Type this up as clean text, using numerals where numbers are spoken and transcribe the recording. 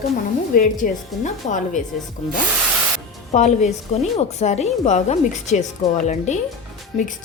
మనము వేడి చేసుకున్న పాలు వేసేసుకుందాం. పాలు వేసుకొని ఒకసారి బాగా మిక్స్ చేసుకోవాలండి. మిక్స్.